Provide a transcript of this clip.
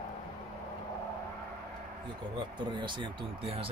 Joko traktoriasiantuntijahan se.